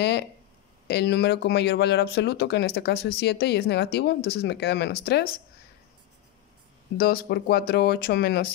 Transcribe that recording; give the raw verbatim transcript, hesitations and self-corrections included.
El número con mayor valor absoluto, que en este caso es siete y es negativo, entonces me queda menos tres. dos por cuatro, ocho menos